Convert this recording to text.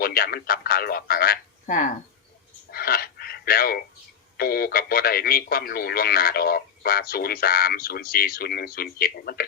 บนยานมันตับขาหลอกนะ ค่ะ แล้วปูกับบ่ได้มีความรู้ล่วงหน้าดอกว่า03 04 01 07มันก็